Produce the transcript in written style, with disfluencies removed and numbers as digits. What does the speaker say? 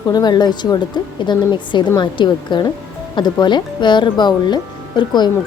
Spoon വെള്ളം ഒഴിച്ച് കൊടുത്ത് ഇതൊന്ന് മിക്സ് ചെയ്ത് മാറ്റി വെക്കുകയാണ്. അതുപോലെ വേറൊരു ബൗളിൽ ഒരു കോഴിമുട്ട.